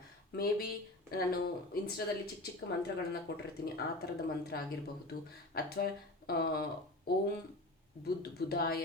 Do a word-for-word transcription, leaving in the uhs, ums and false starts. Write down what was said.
May be ನಾನು ಇನ್ಸ್ಟಾದಲ್ಲಿ ಚಿಕ್ಕ ಚಿಕ್ಕ ಮಂತ್ರಗಳನ್ನು ಕೊಟ್ಟಿರ್ತೀನಿ, ಆ ಥರದ ಮಂತ್ರ ಆಗಿರಬಹುದು. ಅಥವಾ ಓಂ ಬುಧ್ ಬುಧಾಯ.